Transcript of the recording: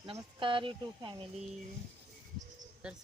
नमस्कार YouTube family. तर.